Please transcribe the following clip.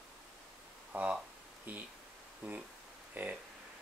は、ひ、う、え。